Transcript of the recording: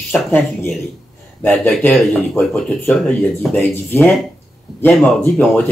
Suis certain que je suis guéri. Ben, le docteur, il ne croit pas tout ça, là. Il a dit, ben, il dit, viens, viens mardi, puis on va.